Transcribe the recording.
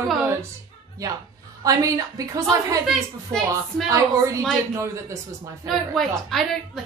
Good. Yeah. I mean, because I've had these before, I already did know that this was my favorite. No, wait, I don't, like,